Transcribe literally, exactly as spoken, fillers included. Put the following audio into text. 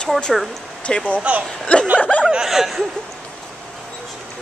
Torture table. Oh, I'm not touching that then.